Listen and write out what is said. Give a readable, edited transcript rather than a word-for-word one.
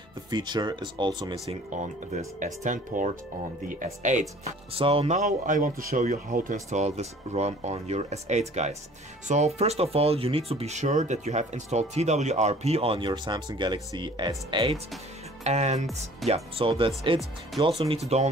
The feature is also missing on this S10 port on the S8. So now I want to show you how to install this ROM on your S8, guys. So first of all, you need to be sure that you have installed TWRP on your Samsung Galaxy S8. And yeah, so that's it. You also need to